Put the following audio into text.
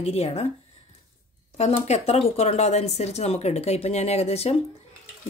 അപ്പം നമുക്ക് എത്ര കുക്കറുണ്ടോ അതനുസരിച്ച് നമുക്ക് എടുക്കാം. ഇപ്പം ഞാൻ ഏകദേശം